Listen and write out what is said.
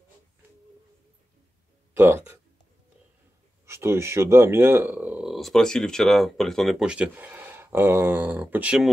Так, что еще? Да, меня спросили вчера по электронной почте, почему